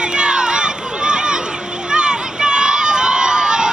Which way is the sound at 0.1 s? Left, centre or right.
Right.